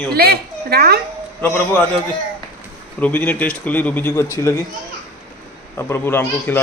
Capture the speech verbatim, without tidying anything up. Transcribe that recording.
ले राम। लो प्रभु आ जाओ जी। रूबी जी ने टेस्ट कर ली, रूबी जी को अच्छी लगी। अब प्रभु राम को खिला।